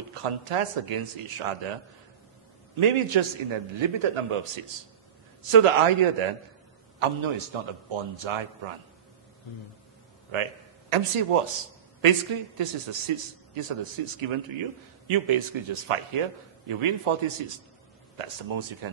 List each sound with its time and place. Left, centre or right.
0.1 s a man's voice: right
2.8 s a man's voice: right
10.3 s a man's voice: right